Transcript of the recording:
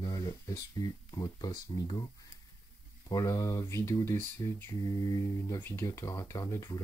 SU, mot de passe Migo. Pour la vidéo d'essai du navigateur internet, vous